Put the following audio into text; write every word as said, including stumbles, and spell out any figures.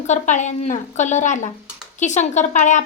शंकरपाळ्यांना colour आला की शंकरपाळ्या.